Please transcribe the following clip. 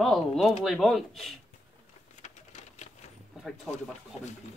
What a lovely bunch. Have I told you about common people?